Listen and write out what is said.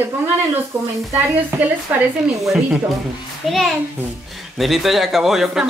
Pongan en los comentarios qué les parece mi huevito. Miren. Nelita ya acabó, yo creo.